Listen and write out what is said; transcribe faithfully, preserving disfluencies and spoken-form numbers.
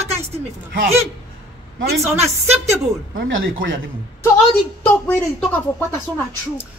Kind statement for my Ha. pikin. It's unacceptable. Mami, I call your name. So all the talk wey they talk about quarter so not true.